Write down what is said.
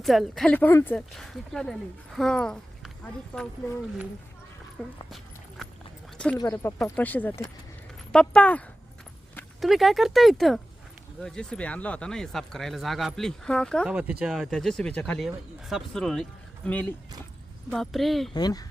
चल, खाली पाहून चल. हा. आधीच पाऊस लय होईल. चल बरं, पप्पा पशी जाते. पप्पा, तुम्ही काय करता इथं? जेसीबी आणला होता ना हे साफ करायला जागा आपली. हा का? तेव्हा तिच्या त्या जेसीबीच्या खाली साफ सुरू मेली. बापरे. है ना.